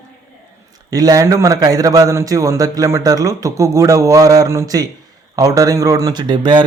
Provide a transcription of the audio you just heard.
ఈ ల్యాండ్ మనకు హైదరాబాద్ నుంచి 100 కిలోమీటర్లు, తుక్కుగూడ ORR నుంచి outer ring road నుంచి 76.